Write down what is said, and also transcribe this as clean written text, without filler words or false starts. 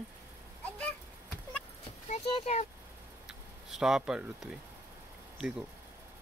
Stop Ruthvi, దిగు.